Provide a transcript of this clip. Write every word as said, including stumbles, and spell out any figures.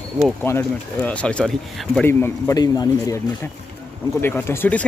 वो कौन admit, sorry sorry बड़ी बड़ी नानी मेरी एडमिट है, उनको दिखाते हैं। सिटी।